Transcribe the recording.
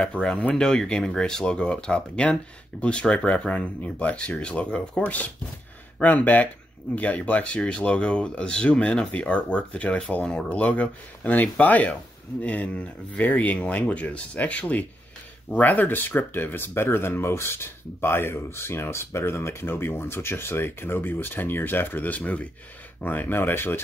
Wraparound window, your Gaming Greats logo up top again, your blue stripe wraparound, your Black Series logo, of course. Round back, you got your Black Series logo, a zoom in of the artwork, the Jedi Fallen Order logo, and then a bio in varying languages. It's actually rather descriptive. It's better than most bios, you know, it's better than the Kenobi ones, which just say Kenobi was 10 years after this movie. Like, no, it actually